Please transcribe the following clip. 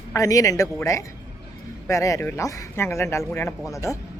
അനിയനുണ്ട് കൂടെ, വേറെ ആരുമില്ല. ഞങ്ങൾ രണ്ടാളും കൂടിയാണ് പോകുന്നത്.